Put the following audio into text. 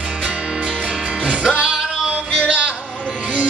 If I don't get out of here.